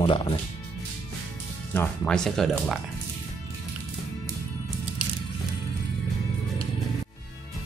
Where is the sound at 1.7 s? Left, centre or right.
Centre.